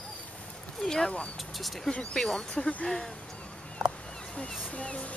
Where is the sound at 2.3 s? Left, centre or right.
Left.